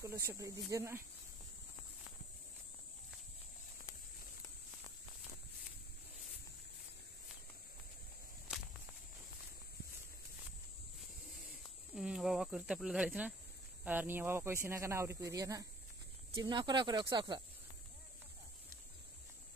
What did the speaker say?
Kole sebe idi jana. Baba kurta pula dhali tana. Ar niya baba ko isina kana auri ko idiya na. Chimna kora kore oksa oksa.